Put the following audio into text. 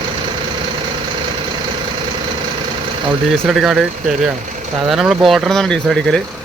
അപ്പോൾ ഡീസൽ അടിക്കാൻ വേണ്ടി കയറിയാണ്. സാധാരണ നമ്മൾ ബോർഡറിൽ നിന്നാണ് ഡീസൽ അടിക്കൽ.